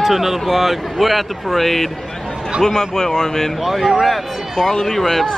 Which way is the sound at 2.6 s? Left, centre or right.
Centre.